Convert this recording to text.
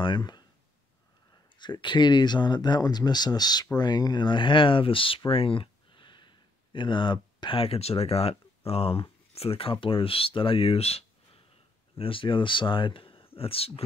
It's got Kadees on it. That one's missing a spring, and I have a spring in a package that I got for the couplers that I use. And there's the other side. That's